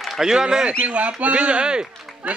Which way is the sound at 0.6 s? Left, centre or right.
Right.